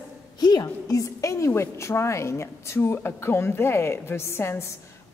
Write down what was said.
Here is anyway trying to convey the sense